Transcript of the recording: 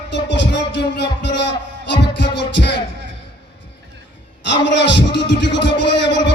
বক্তব্য শোনার জন্য আপনারা অপেক্ষা করছেন। আমরা শুধু দুটি কথা বলেই আমার।